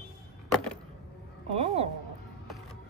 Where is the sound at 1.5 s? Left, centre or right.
Centre.